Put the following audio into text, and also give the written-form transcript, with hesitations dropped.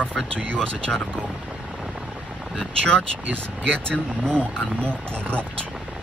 Prophet to you as a child of God. The church is getting more and more corrupt.